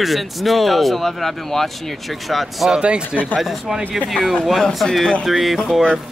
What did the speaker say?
Since 2011, I've been watching your trick shots. So I just want to give you 1, 2, 3, 4,